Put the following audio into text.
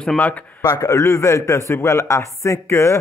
Saint-Marc, Pak Levelt se pral a 5 è.